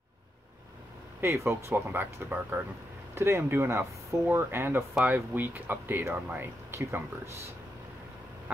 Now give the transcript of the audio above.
Hey folks, welcome back to the Bark Garden. Today I'm doing a 4 and a 5 week update on my cucumbers.